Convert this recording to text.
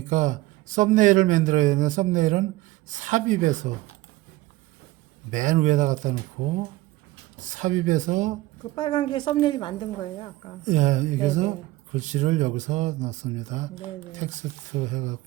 그러니까 썸네일을 만들어야 되는데 썸네일은 삽입에서 맨 위에다 갖다 놓고 삽입에서 그 빨간 게 썸네일 만든 거예요, 아까. 예, 여기서 네네. 글씨를 여기서 넣습니다. 네네. 텍스트 해갖고.